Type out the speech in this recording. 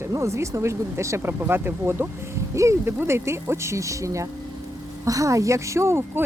Ну, звісно, ви ж будете ще пропивати воду, і буде йти очищення. Ага, якщо в когось